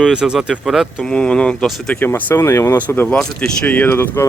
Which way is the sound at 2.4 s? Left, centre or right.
Left.